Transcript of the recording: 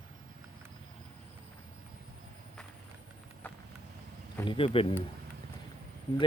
ตรงนี้ก็เป็น